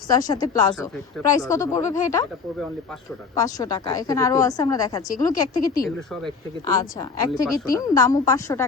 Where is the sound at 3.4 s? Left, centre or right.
Centre.